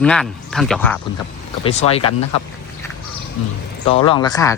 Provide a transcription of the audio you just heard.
งานทางเจ้าภาพเพิ่นครับก็ไปซอยกันนะครับ ต่อรองราคา